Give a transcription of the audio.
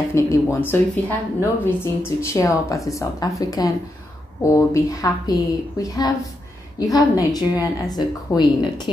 Definitely won. So if you have no reason to cheer up as a South African or be happy, you have Nigerian as a queen, okay?